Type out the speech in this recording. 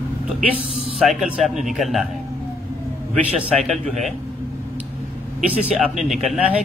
तो इस साइकिल से आपने निकलना है, विशियस साइकिल जो है इसी से आपने निकलना है।